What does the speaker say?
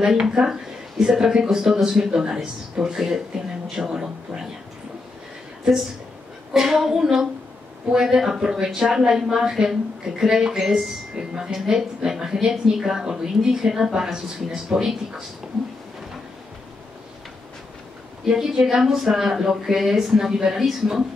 Inca, y ese traje costó $2,000 porque tiene mucho oro por allá. Entonces, ¿cómo uno puede aprovechar la imagen que cree que es la imagen étnica o lo indígena para sus fines políticos? Y aquí llegamos a lo que es neoliberalismo.